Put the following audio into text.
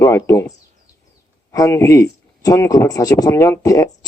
활동. 한휘 1943년.